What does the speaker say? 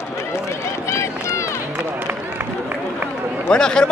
Buena, Germán.